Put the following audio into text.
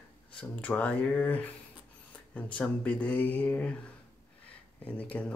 Some dryer and some bidet here, and you can